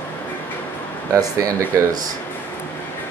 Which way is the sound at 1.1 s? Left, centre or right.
Right.